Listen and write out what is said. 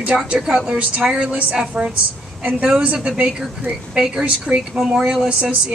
Dr. Cutler's tireless efforts and those of the Bakers Creek Memorial Association.